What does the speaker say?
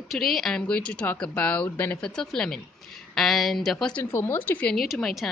Today I am going to talk about benefits of lemon. And first and foremost, if you're new to my channel,